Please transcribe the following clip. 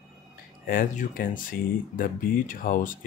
As you can see, the beach house.